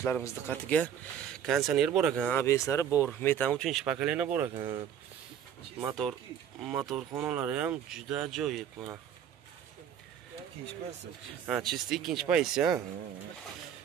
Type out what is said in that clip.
Larimiz diqqatiga, konditsioner bor ekan, ABSlari bor, metan 3-поколение bor ekan. Motor xonalari ham juda ajoyib mana. Ikkinchi pozitsiya. Ha, чисто ikkinchi pozitsiya.